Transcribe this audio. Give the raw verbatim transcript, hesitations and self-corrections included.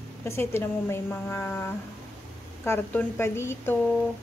Kasi tinan mo, may mga karton pa dito.